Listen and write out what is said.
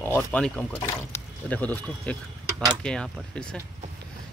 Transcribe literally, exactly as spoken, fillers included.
और पानी कम कर देता हूँ। तो देखो दोस्तों एक भाग के यहाँ पर फिर से।